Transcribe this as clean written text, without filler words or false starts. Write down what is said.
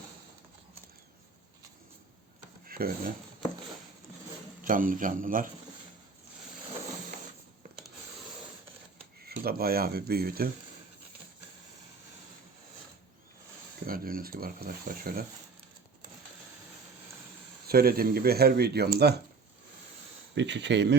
Şöyle canlı canlılar. Şu da bayağı bir büyüdü. Gördüğünüz gibi arkadaşlar şöyle. Söylediğim gibi her videomda bir çiçeğimi